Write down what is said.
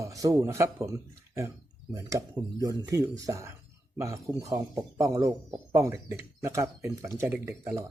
ต่อสู้นะครับผม เหมือนกับหุ่นยนต์ที่อุตส่าห์มาคุ้มครองปกป้องโลกปกป้องเด็กๆนะครับ เป็นฝันใจเด็กๆตลอด